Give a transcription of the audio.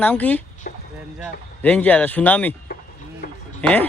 নাম কি? Ranger, tsunami. হ্যাঁ।